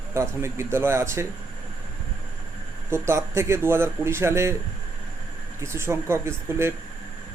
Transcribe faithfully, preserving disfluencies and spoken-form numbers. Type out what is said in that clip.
প্রাথমিক বিদ্যালয় আছে। তো তার থেকে দু হাজার কুড়ি সালে কিছু সংখ্যক স্কুলের।